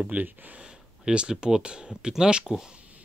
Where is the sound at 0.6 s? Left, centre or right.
Centre.